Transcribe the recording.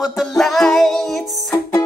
With the lights.